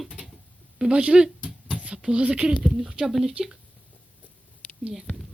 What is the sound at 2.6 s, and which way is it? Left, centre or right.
Speech, centre.